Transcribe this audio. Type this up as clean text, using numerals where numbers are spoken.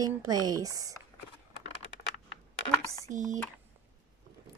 Place. Oopsie.